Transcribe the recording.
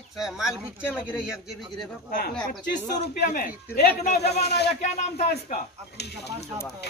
माल बीचे में गिरे, जे भी गिरेगा। 2500 रुपया में एक नौजवान आया, क्या नाम था इसका?